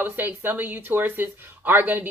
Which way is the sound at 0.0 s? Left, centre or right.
Right.